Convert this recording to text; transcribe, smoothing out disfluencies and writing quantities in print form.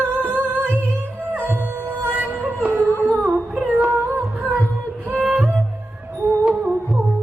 อยเลือน เพราะพันเพชร คู่คว